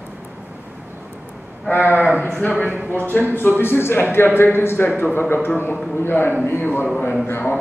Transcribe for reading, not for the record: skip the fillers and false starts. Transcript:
If you have any question, so this is anti-arthritis that Dr. Murtuza and me and our